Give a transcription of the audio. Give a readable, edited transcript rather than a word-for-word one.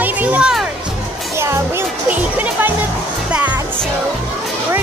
Too large. Yeah, we couldn't find the bag, so we're